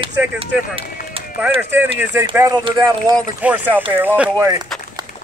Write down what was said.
Seconds different. My understanding is they battled it out along the course out there along the way.